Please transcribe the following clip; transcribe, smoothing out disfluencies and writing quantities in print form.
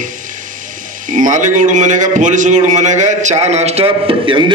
ಮಾಲಿಗೌಡ ಮನ್ಯಾಗ, ಪೊಲೀಸ್ಗೌಡ ಮನ್ಯಾಗ ಚಾ ನಾಷ್ಟ. ಎಂದೇ.